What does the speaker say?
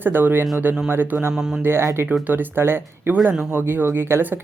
ಕೆಲಸದವರು ಎನ್ನುವುದನ್ನು ಮರೆತು ನಮ್ಮ ಮುಂದೆ ಆಟಿಟ್ಯೂಡ್ ತೋರಿಸ್ತಾಳೆ. ಇವಳನ್ನು ಹೋಗಿ ಹೋಗಿ ಕೆಲಸ.